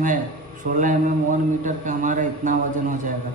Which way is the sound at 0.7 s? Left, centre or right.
Right.